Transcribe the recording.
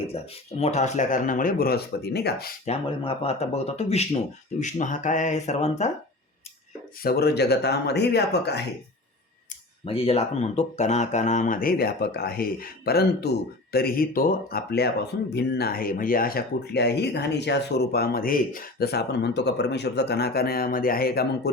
बघितलं. मोठा असल्या कारणामुळे बृहस्पती, नाही का? त्यामुळे मग आपण आता बघत होतो विष्णू. तर विष्णू हा काय आहे? सर्वांचा सौर जगतामध्ये व्यापक आहे. म्हणजे ज्याला आपण म्हणतो कणाकणामध्ये व्यापक आहे, परंतु तरीही तो आपल्यापासून भिन्न आहे. म्हणजे अशा कुठल्याही घाणीच्या स्वरूपामध्ये, जसं आपण म्हणतो का परमेश्वर तर कणाकणामध्ये आहे का, मग?